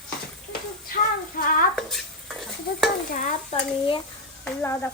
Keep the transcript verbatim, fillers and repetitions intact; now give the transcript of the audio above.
ทุกท่านครับ ทุกท่านครับ ตอนนี้เราจะ